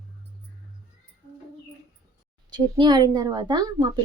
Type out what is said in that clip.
చట్నీ ఆడిన తర్వాత మా